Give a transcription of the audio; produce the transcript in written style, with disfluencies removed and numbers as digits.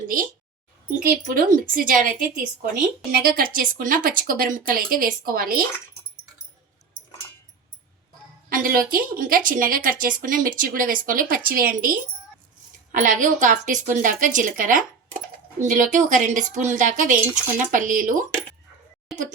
ఇంకా ఇప్పుడు mixie jar అయితే తీసుకొని చిన్నగా కట్ చేసుకున్న పచ్చి కొబ్బరి ముక్కలు అయితే వేసుకోవాలి. అందులోకి ఇంకా చిన్నగా కట్ చేసుకున్న మిర్చి కూడా వేసుకోవాలి, పచ్చి వేయండి. అలాగే ఒక half tea spoon దాకా జీలకర్ర, ఇందులోకి ఒక 2 స్పూన్ల దాకా వేయించుకున్న పల్లీలు.